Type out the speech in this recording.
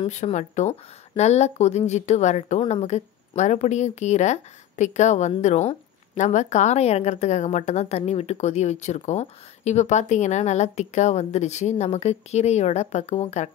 நிமிஷம் மட்டும் நல்லா கொதிஞ்சிட்டு வரட்டும். நமக்கு மறுபடியும் கீரை திக்காக வந்துடும். நம்ம காரம் இறங்குறதுக்காக மட்டும்தான் தண்ணி விட்டு கொதிய வச்சுருக்கோம். இப்போ பார்த்தீங்கன்னா நல்லா திக்காக வந்துடுச்சு. நமக்கு கீரையோட பக்குவம் கரெக்டாக.